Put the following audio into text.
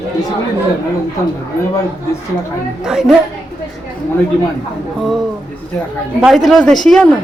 দেশিগুলি নিলাম, নাহলে দিতাম না। আমি আবার দেশি ছাড়া খাই না। তাই না? অনেক ডিমান্ড। ও। দেশি ছাড়া খাই না। বাড়িতে রোজ দেশি আনো?